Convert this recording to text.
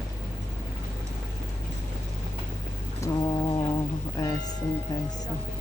О, Ессен, Ессен.